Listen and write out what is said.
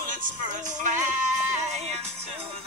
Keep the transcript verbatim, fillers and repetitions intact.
Spirit fly into.